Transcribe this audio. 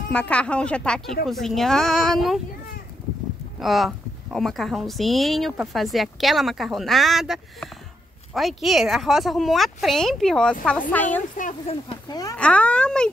O macarrão já tá aqui cozinhando. Ó, ó o macarrãozinho pra fazer aquela macarronada. Olha aqui, a Rosa arrumou uma trempe, Rosa. Tava saindo. Tava fazendo café? Ah, mãe.